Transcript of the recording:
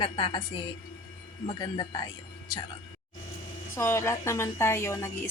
Gata kasi maganda tayo. Charot. So, lahat naman tayo nag.